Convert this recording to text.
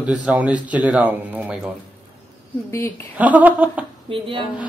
This round is chili round. Oh my God. Big. Medium.